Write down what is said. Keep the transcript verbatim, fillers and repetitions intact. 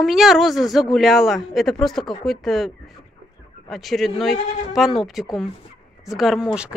У меня роза загуляла. Это просто какой-то очередной паноптикум с гармошкой.